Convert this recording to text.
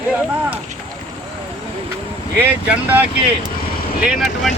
ఏ జెండాకి లేనటువంటి.